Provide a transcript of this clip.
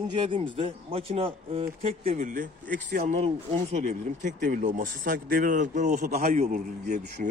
İncelediğimizde makina tek devirli. Eksi yanları onu söyleyebilirim. Tek devirli olması. Sanki devir aralıkları olsa daha iyi olurdu diye düşünüyorum.